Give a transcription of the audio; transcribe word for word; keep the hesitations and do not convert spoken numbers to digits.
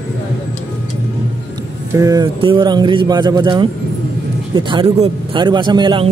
ए, त्यही भएर अङ्ग्रेजी बाजा बजाउन्। यो थारूको थारू भाषामा यसलाई।